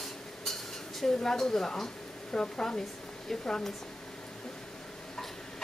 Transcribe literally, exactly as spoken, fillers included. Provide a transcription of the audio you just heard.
吃了不拉肚子了啊！Pro promise, you promise。